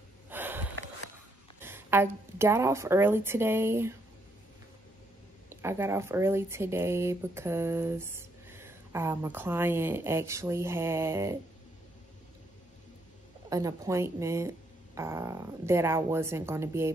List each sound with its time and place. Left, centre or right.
0.3 s a sound: centre
1.6 s speech: centre
5.5 s speech: centre
13.5 s speech: centre